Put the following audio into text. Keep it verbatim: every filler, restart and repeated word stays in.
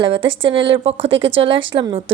বাতাস চ্যানেলের পক্ষ থেকে চলে আসলাম নতুন।